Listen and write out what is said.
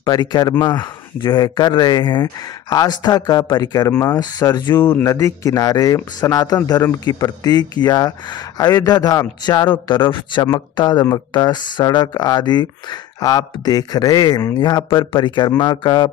परिक्रमा जो है कर रहे हैं। आस्था का परिक्रमा सरजू नदी किनारे सनातन धर्म की प्रतीक या अयोध्या धाम चारों तरफ चमकता दमकता सड़क आदि आप देख रहे हैं। यहाँ पर परिक्रमा का।